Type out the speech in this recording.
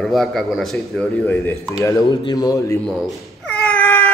Albahaca con aceite de oliva y de esto. Y a lo último, limón.